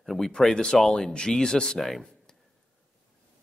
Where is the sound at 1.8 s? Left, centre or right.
Centre.